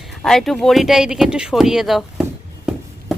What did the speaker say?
আর একটু বড়িটা এইদিকে একটু সরিয়ে দাও।